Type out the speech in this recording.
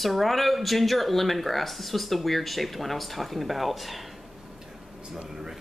Serrano ginger lemongrass. This was the weird shaped one I was talking about. It's not an